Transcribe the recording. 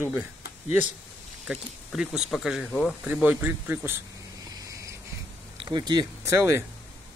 Зубы есть? Какие? Прикус покажи. О, прямой прикус. Клыки целые?